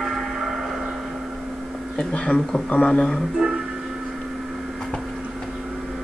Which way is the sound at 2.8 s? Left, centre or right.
Left.